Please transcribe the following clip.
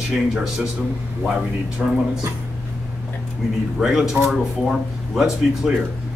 Change our system, why we need term limits. We need regulatory reform. Let's be clear.